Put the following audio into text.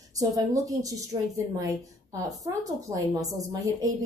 So if I'm looking to strengthen my frontal plane muscles, my hip